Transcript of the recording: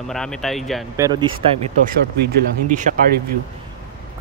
Marami tayo dyan. Pero this time, ito short video lang. Hindi siya car review.